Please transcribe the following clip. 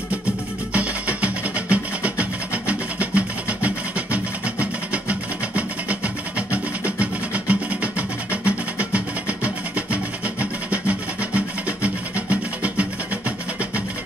(no speech)